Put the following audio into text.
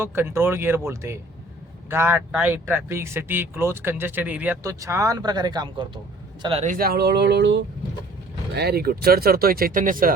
Control gear बोलते. घाट, tight traffic, city, close congested area तो छान प्रकारे काम करतो. चला, रेस द्या हळूहळू हळूहळू. Very good. चढ चढतोय चैतन्य सर.